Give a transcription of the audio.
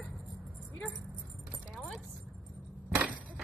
Leader, balance.